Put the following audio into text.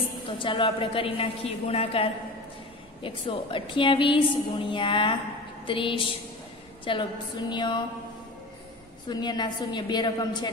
તો ચાલો આપણે કરી નાખીએ ગુણાકાર. 128 ગુણ્યા 30. ચાલો, શૂન્ય શૂન્યના શૂન્ય, બે રકમ છે.